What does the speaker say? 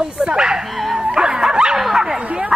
Something.